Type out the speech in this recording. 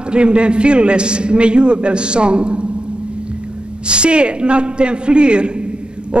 Rymden fylles med jubelsång. Se, natten flyr.